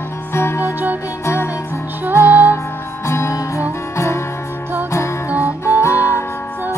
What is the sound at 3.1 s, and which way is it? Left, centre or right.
Music, left.